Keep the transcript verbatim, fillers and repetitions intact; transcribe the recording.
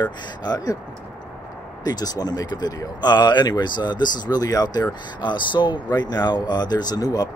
Uh, yeah, they just want to make a video. Uh, anyways, uh, this is really out there. Uh, so right now, uh, there's a new update.